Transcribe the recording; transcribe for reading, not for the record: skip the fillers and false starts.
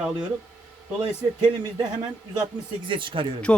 Alıyorum. Dolayısıyla telimizi de hemen 168'e çıkarıyorum. Çok.